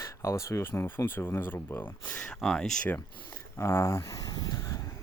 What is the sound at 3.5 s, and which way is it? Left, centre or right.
Speech, left.